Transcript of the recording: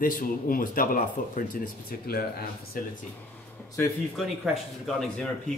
This will almost double our footprint in this particular facility. So if you've got any questions regarding ZimmerP,